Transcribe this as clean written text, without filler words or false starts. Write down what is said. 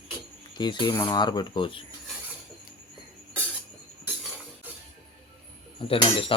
తీసి మనం ఆరబెట్టుకోవచ్చు. అంతేనండి. స్టవ్.